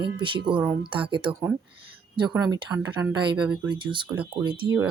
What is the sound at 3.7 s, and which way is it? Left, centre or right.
Speech, centre.